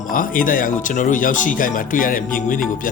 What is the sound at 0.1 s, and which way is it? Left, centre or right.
Speech, left.